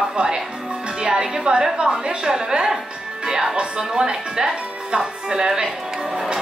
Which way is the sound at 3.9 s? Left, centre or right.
Right.